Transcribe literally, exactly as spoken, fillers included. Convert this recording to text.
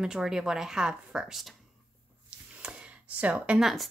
Majority of what I have first. So, and that's